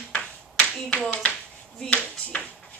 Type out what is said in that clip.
Equals V of t.